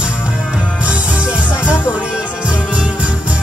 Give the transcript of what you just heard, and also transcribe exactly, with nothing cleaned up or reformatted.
感谢帅哥鼓励，谢谢你。